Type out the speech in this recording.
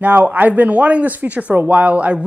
Now, I've been wanting this feature for a while. I